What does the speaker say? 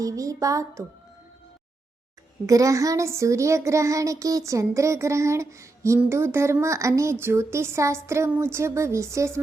જેવી વાતો. ગ્રહણ, સૂર્યગ્રહણ કે ચંદ્રગ્રહણ હિન્દુ ધર્મ અને જ્યોતિષશાસ્ત્ર મુજબ વિશેષ.